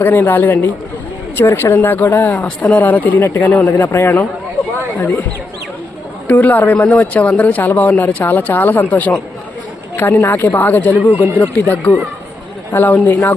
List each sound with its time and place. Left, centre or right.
0.0 s speech: left
6.2 s speech: left